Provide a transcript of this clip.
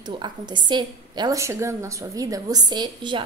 Acontecer, ela chegando na sua vida, você já